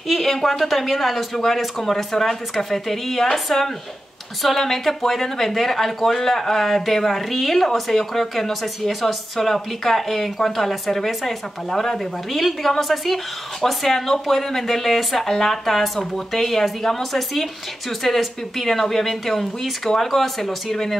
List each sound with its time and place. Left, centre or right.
0.1 s speech: centre